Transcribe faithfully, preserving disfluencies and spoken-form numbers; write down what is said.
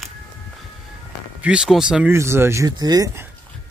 Puisqu'on s'amuse à jeter.